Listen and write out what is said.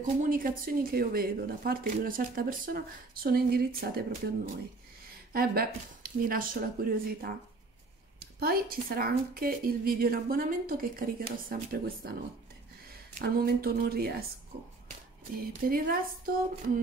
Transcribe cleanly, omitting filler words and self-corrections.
Comunicazioni che io vedo da parte di una certa persona sono indirizzate proprio a noi. Eh beh, vi lascio la curiosità. Poi ci sarà anche il video in abbonamento che caricherò sempre questa notte. Al momento non riesco. E per il resto,